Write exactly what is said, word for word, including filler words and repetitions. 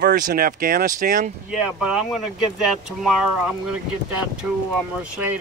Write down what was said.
In Afghanistan? Yeah, but I'm gonna give that tomorrow. I'm gonna get that to uh, Mercedes.